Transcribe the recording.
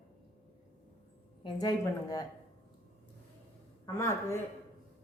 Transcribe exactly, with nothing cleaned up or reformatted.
Enjoy பண்ணுங்கள். அம்மாவுக்கு.